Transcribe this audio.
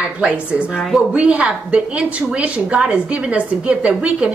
Places where we have the intuition. God has given us the gift that we can